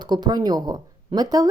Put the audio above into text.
Про нього. Металеві.